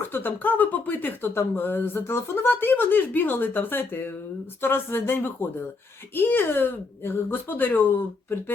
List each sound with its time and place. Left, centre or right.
0.1 s speech: left